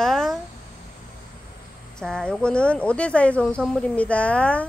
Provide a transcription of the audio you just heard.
자, 요거는 오데사에서 온 선물입니다.